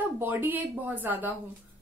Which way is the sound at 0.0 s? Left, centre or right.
Right.